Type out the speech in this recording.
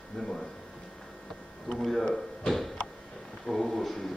Немає. Тому я оголошую.